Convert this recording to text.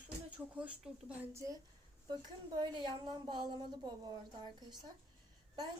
Da çok hoş durdu bence. Bakın böyle yandan bağlamalı bu arada arkadaşlar. Ben